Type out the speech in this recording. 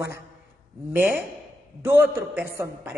Voilà. Mais d'autres personnes, par